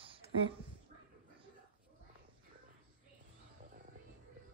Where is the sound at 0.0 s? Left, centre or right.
Centre.